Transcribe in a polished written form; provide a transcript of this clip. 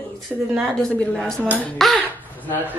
So if not, this will be the last one. Ah!